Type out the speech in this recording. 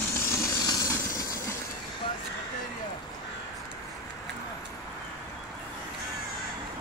Pazi baterija.